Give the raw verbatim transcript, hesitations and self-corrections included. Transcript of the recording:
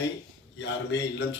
யாருமே இல்லைன்னு.